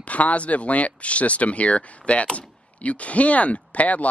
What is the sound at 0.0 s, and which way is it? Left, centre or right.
Speech, left.